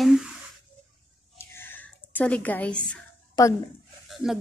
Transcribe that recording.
Actually guys, pag